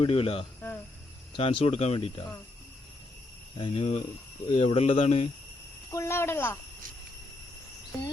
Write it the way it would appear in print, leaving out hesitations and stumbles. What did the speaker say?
വീഡിയോയിലാ chance കൊടുക്കാൻ വേണ്ടിയിട്ടാ. അതിന് എവിടെ ഉള്ളതാണ്? സ്കൂളിൽ അവിടെ ഉള്ള.